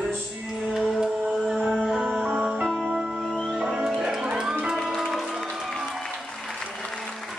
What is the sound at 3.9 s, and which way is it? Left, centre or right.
Music, centre.